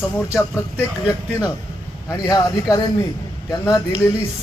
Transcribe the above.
समोरच्या प्रत्येक व्यक्तीनं आणि ह्या अधिकाऱ्यांनी त्यांना दिलेली.